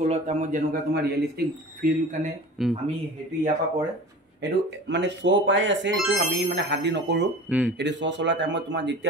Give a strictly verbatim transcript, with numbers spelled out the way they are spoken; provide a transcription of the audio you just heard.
চলোৱা টাইমত যেনেকুৱা তোমাৰ ৰিয়েলিষ্টিক ফিল কাৰণে উম। আমি সেইটো ইয়াৰ পৰা পৰে। সেইটো মানে শ্ব' পাই আছে, সেইটো আমি মানে হাত দি নকৰোঁ। উম। সেইটো শ্ব' চলোৱা টাইমত তোমাৰ যেতিয়া।